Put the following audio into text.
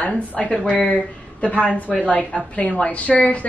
I could wear the pants with like a plain white shirt.